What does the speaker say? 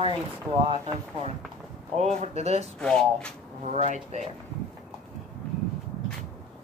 Firing squad of over to this wall right there.